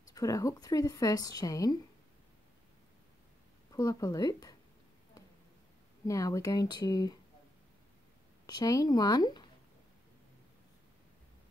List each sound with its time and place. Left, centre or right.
0.1 s a woman's voice: centre
3.7 s a woman's voice: centre
6.0 s a woman's voice: centre
8.5 s a woman's voice: centre